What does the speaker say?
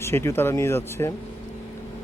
সেটিও তারা নিয়ে যাচ্ছে।